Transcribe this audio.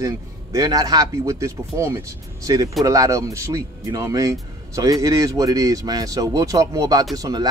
And they're not happy with this performance. Say they put a lot of them to sleep. You know what I mean? So it is what it is, man. So we'll talk more about this on the